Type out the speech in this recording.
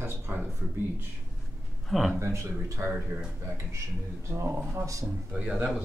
Test pilot for Beech. Huh. And eventually retired here back in Chanute. Oh, awesome. But yeah, that was